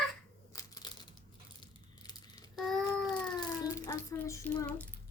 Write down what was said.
İlk al sana şunu al.